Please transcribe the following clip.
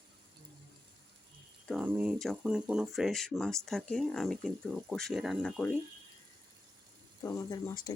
তো আমি যখনই কোনো ফ্রেশ মাছ থাকে আমি কিন্তু কষিয়ে রান্না করি। তো আমাদের মাছটা।